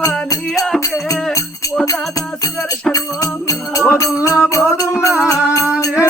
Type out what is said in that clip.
నీయాకే ఓ తాత సుదర్శను. పోతున్నా పోతున్నా.